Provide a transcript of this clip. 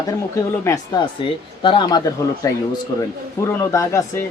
তাদের মুখে হলো মেস্তা আছে, তারা আমাদের হলুদটা ইউজ করবেন। পুরনো দাগ আছে।